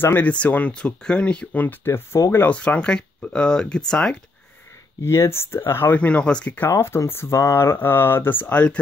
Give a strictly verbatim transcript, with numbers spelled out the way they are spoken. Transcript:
Sammeledition zu König und der Vogel aus Frankreich äh, gezeigt. Jetzt äh, habe ich mir noch was gekauft, und zwar äh, das alte.